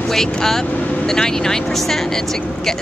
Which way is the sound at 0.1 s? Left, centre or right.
Centre.